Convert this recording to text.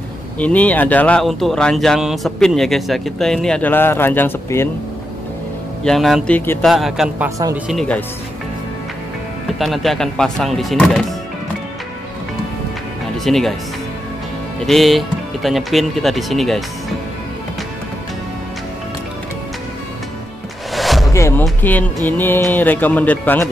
Ini adalah untuk ranjang spin ya guys ya. Kita ini adalah ranjang spin yang nanti kita akan pasang di sini guys. Kita nanti akan pasang di sini guys. Nah, di sini guys. Jadi kita nyepin kita di sini guys. Oke, mungkin ini recommended banget.